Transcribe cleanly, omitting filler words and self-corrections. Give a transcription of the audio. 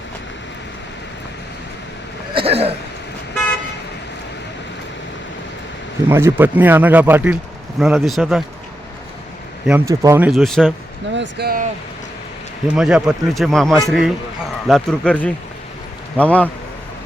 ही माझी पत्नी अनघा पाटील आपणाला दिसत आहे. हे आमचे पाहुणे जोशी साहेब. नमस्कार. हे माझ्या पत्नीचे मामाश्री लातूरकरजी मामा.